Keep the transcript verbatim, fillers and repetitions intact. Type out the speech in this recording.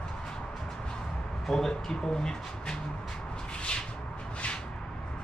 Hold it, keep holding it.